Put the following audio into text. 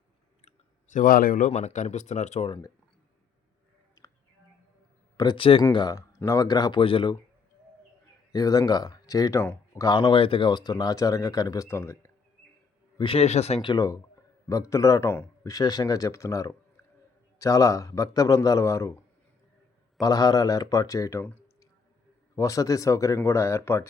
శివాలయంలో మనకు కనిపిస్తున్నారు చూడండి. ప్రత్యేకంగా నవగ్రహ పూజలు ఈ విధంగా చేయటం ఒక ఆనవాయితీగా వస్తున్న ఆచారంగా కనిపిస్తుంది. విశేష సంఖ్యలో భక్తులు రావటం విశేషంగా చెప్తున్నారు. చాలా భక్త బృందాల వారు పలహారాలు ఏర్పాటు చేయటం, వసతి సౌకర్యం కూడా ఏర్పాటు.